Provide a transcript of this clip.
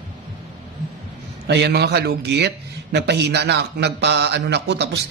Ayan mga kalugit, nagpahina na, nagpa ano na ko, tapos.